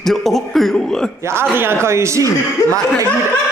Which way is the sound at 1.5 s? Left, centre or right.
Right.